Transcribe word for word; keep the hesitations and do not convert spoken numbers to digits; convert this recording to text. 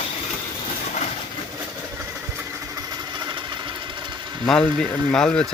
মাল মাল বেচা।